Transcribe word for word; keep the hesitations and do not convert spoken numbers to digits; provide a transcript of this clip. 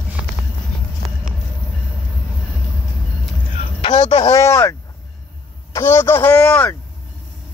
Pull the horn! Pull the horn!